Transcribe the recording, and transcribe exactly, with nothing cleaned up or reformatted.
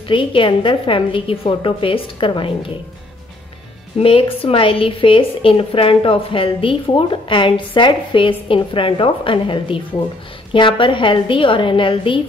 Tree के अंदर family की फोटो पेस्ट करवाएंगे। Make smiley face in front of healthy food and sad face in front of unhealthy food. यहाँ पर healthy और unhealthy.